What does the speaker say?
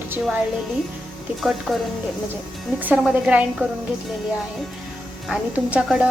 मिरची वाळलेली ती कट करून म्हणजे मिक्सरमध्ये ग्राइंड करून घेतलेली आहे. आणि तुमच्याकडं